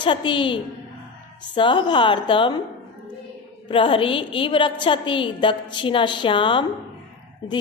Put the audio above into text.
सः भारतं प्रहरी इव रक्षति। दक्षिणस्यां।